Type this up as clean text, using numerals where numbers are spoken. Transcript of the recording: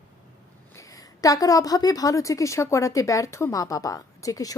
টাকার অভাবে ভালো চিকিৎসা করাতে ব্যর্থ মা বাবা। চিকিৎসা।